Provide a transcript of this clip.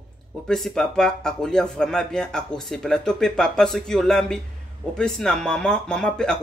Opesi papa, akolia vraiment bien, akosepela. To mpe papa, soki olambi, opesi na mama, mama mpe.